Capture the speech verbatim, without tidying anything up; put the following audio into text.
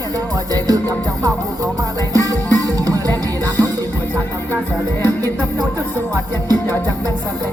เราใจคือกับเจ้าเมาผู้เขามาแรง เมื่อแรกนี่นะเขาสิเปิดฉากทำการแสดงกินตับเจ้าจนสวัสดิ์ยังกินยาจังแม่นแสดง.